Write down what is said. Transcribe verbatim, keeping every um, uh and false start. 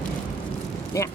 เนี่ย